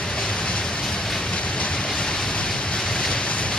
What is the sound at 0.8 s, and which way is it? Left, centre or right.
Train, centre.